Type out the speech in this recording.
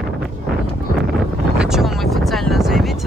Хочу вам официально заявить.